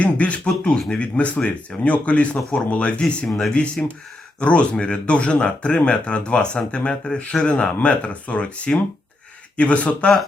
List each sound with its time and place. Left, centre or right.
0.0 s speech: left